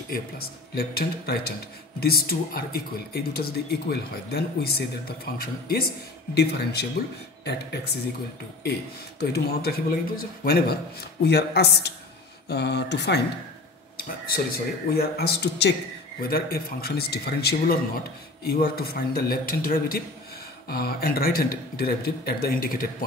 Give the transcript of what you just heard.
A plus, left hand, right hand, these two are equal. এই দুটা যদি equal হয়, then we say that the function is differentiable at x is equal to a. তো এইটো মনত ৰাখিব লাগিব যে whenever we are asked to find, sorry, we are asked to check whether a function is differentiable or not, you are to find the left hand derivative and right hand derivative at the indicated point.